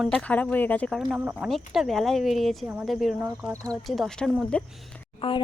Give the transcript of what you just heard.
মনটা খারাপ হয়ে গেছে, কারণ আমরা অনেকটা বেলায় বেরিয়েছি। আমাদের বেরোনোর কথা হচ্ছে 10টার মধ্যে। আর।